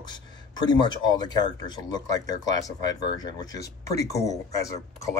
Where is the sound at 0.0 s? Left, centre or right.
Centre.